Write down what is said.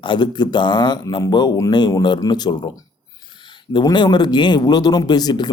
அதுக்கு தான் நம்ம உன்னை உணர்னு சொல்கிறோம். இந்த உன்னை உணருக்கு ஏன் இவ்வளோ தூரம் பேசிகிட்டு?